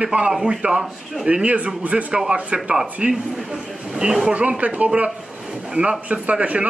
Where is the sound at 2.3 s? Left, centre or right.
Right.